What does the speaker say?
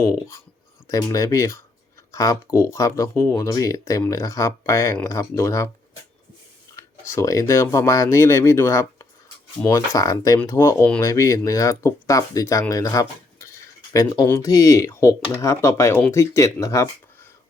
เต็มเลยพี่ ครับกุครับเต้าหู้นะพี่เต็มเลยนะครับ แป้งนะครับดูครับ สวยเดิมประมาณนี้เลยพี่ดูครับ มวลสารเต็มทั่วองค์เลยพี่เนื้อตุบตับดีจังเลยนะครับ เป็นองค์ที่6นะครับ ต่อไปองค์ที่7นะครับ